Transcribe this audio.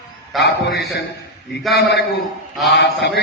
Corporation ఇంకా మనకు ఆ సమయం.